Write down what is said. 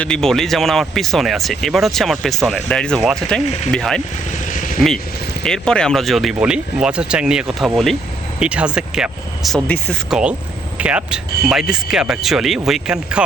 যদি বলি, যেমন আমার পিছনে আছে, এবার হচ্ছে আমার পেছনে, that is a water tank behind me. এরপরে আমরা যদি বলি, ওয়াটার ট্যাঙ্ক নিয়ে কথা বলি, it has a cap, so this is call capped. By this cap actually we can.